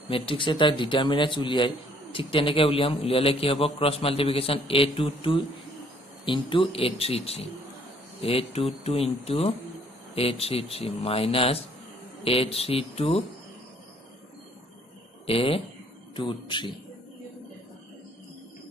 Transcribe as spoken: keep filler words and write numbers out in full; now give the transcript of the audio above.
Matrix এটাৰ ডিটাৰমিনেণ্টছ উলিয়াই ঠিক তেনেকৈ উলিয়াম। উলিয়ালে কি হ'ব? Cross multiplication A two two into A three three, A two two into A three three minus A three two A two three.